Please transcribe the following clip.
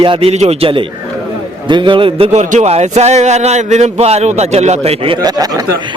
അതിൽ ചോദിച്ചാലേ ഇത് കുറച്ച് വയസ്സായ കാരണം ഇതിനിപ്പോ ആരും തച്ചല്ലാത്ത.